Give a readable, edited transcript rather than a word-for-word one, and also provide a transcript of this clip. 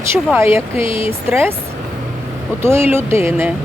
Відчуваю, який стрес у тої людини.